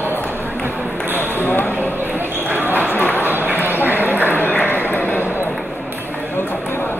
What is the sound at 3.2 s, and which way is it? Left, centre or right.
Run, right.